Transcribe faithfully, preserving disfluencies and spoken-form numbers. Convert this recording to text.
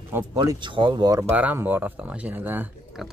Hop, polik chexol bor, baram bor avtomashinada.